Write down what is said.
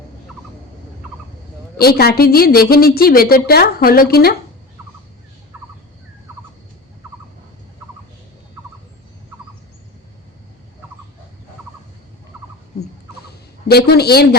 এই কাঠি দিয়ে দেখে নিচ্ছি ভেতরটা হলো কিনা। দেখুন এর।